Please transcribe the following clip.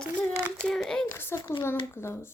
Hayatımda gördüğüm en kısa kullanım kılavuzu.